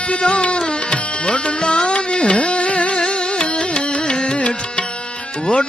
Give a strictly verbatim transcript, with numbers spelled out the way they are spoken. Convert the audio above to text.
પીરા વડલાની હેઠ. વડ.